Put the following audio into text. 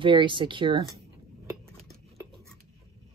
Very secure.